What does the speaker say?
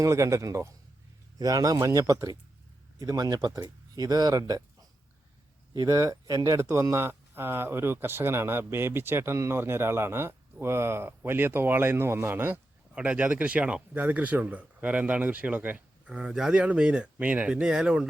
നിങ്ങൾ കണ്ടിട്ടുണ്ടോ? ഇതാണ് മഞ്ഞപ്പത്രി. ഇത് മഞ്ഞപ്പത്രി, ഇത് റെഡ്. ഇത് എന്റെ അടുത്ത് വന്ന ഒരു കർഷകനാണ്, ബേബി ചേട്ടൻ എന്ന് പറഞ്ഞ ഒരാളാണ്. വലിയ തോവാള എന്ന് വന്നാണ്. അവിടെ ജാതി കൃഷിയാണോ? ജാതി കൃഷിയുണ്ട്. വേറെ എന്താണ് കൃഷികളൊക്കെ? ജാതിയാണ് മെയിന്. മെയിന്. പിന്നെ ഏലമുണ്ട്.